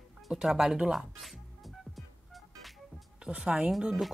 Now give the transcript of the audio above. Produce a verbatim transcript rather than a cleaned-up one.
O trabalho do lápis. Tô saindo do